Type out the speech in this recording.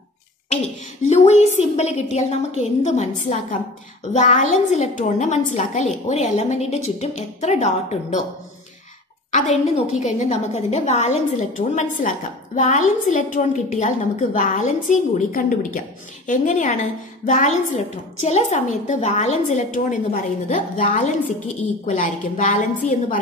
ഇനി Luis symbol കിട്ടിയാൽ നമുക്ക് എന്ത് മനസ്സിലാക്കാം? വാലൻസ് ഇലക്ട്രോണിനെ മനസ്സിലാക്കാം അല്ലേ? ഒരു എലമെന്റിന്റെ ചുറ്റും എത്ര ഡോട്ട് ഉണ്ടോ അതെണ്ണി നോക്കിക്കഴിഞ്ഞാൽ നമുക്കതിന്റെ വാലൻസ് ഇലക്ട്രോൺ മനസ്സിലാക്കാം. വാലൻസ് ഇലക്ട്രോൺ കിട്ടിയാൽ നമുക്ക് വാലൻസിയും കൂടി കണ്ടുപിടിക്കാം. എങ്ങനെയാണ് വാലൻസ് ഇലക്ട്രോൺ? ചില സമയത്ത് വാലൻസ് ഇലക്ട്രോൺ എന്ന് പറയുന്നത് വാലൻസിക്ക് ഈക്വൽ ആയിരിക്കും. വാലൻസി എന്ന്